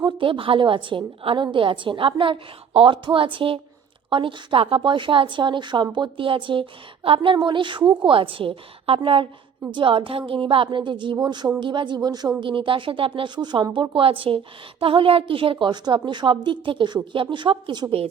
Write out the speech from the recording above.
মুহূর্তে ভালো আছেন, আনন্দে আছেন, আপনার অর্থ আছে, অনেক টাকা পয়সা আছে, অনেক সম্পত্তি আছে, আপনার মনে সুখও আছে, আপনার যে অর্ধাঙ্গিনী বা আপনার যে জীবন সঙ্গী বা জীবন সঙ্গিনী তার সাথে আপনার সুসম্পর্ক আছে, তাহলে আর কিসের কষ্ট? আপনি সব দিক থেকে সুখী, আপনি সব কিছু পেয়েছেন।